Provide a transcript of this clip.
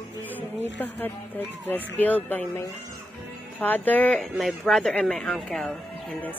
Nipa hut that was built by my father, my brother, and my uncle. And this.